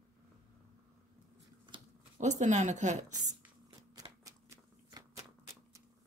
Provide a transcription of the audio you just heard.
What's the Nine of Cups?